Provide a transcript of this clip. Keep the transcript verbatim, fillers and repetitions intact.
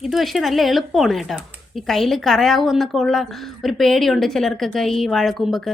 ഇത് പക്ഷേ നല്ല എളുപ്പമാണ് കേട്ടോ. ഈ കയ്യിൽ കറയാവും എന്നൊക്കെ ഉള്ള ഒരു പേടിയുണ്ട് ചിലർക്കൊക്കെ ഈ വാഴക്കൂമ്പൊക്കെ.